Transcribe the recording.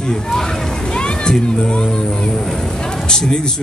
Την συνείδηση.